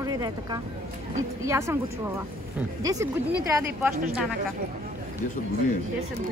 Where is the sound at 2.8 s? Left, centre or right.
Centre.